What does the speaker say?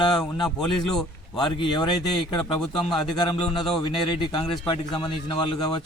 ఉన్న పోలీసులు వారికి ఎవరైతే ఇక్కడ ప్రభుత్వం అధికారంలో ఉన్నదో వినయ్ రెడ్డి కాంగ్రెస్ పార్టీకి సంబంధించిన వాళ్ళు కావచ్చు.